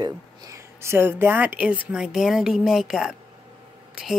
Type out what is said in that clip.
So that is my vanity makeup.